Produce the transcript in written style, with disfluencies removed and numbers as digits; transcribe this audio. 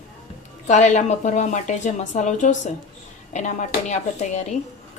કારેલામાં ભરવા માટે જે મસાલો જોશે એના માટેની આપણે તૈયારી.